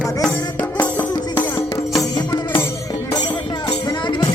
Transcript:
മതേതരത്വം കാത്തു സൂക്ഷിക്കാൻ. പ്രിയമുള്ളവരെ, ഇടതുപക്ഷ ജനാധിപത്യ.